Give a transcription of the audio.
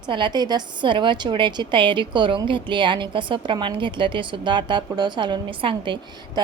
चला तर इथं सर्व चिवड्याची तयारी करून घेतली आणि कसं प्रमाण घेतलं ते सुद्धा आता पुढं चालून मी सांगते. तर.